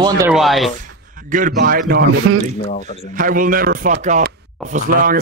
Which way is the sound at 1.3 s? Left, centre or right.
Right.